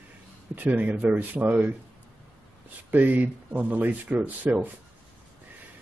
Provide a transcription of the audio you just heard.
We're turning at a very slow speed on the lead screw itself.